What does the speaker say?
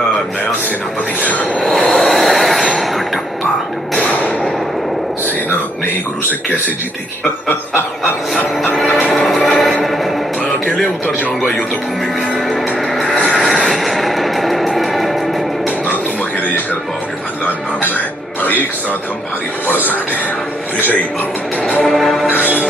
नया सेनापति था कटप्पा। सेना अपने ही गुरु से कैसे जीतेगी? मैं अकेले उतर जाऊंगा युद्ध भूमि में। ना तुम अकेले ये कर पाओगे भल्ला, ना मैं। एक साथ हम भारी पड़ सकते हैं। विजयी भव।